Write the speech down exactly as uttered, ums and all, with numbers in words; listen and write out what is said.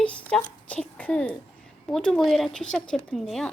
출석 체크. 모두 모여라 출석 체크인데요.